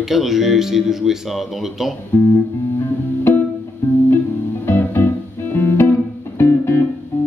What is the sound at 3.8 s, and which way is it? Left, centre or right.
Music, left.